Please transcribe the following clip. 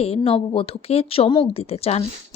নববধূকে চমক দিতে চান।